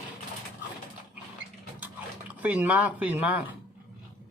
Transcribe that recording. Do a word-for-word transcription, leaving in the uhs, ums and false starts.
ฟินมาก ฟินมาก